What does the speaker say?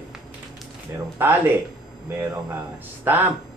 Merong tali, merong stamp.